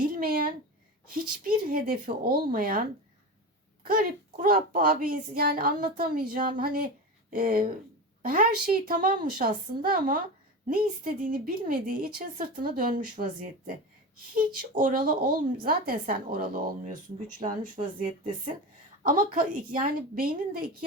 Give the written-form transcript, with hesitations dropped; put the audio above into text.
Bilmeyen, hiçbir hedefi olmayan, garip, kurabba bir insan, yani anlatamayacağım. Hani her şey tamammış aslında ama ne istediğini bilmediği için sırtını dönmüş vaziyette. Hiç oralı olmuyor. Zaten sen oralı olmuyorsun. Güçlenmiş vaziyettesin. Ama yani beynin de ikiye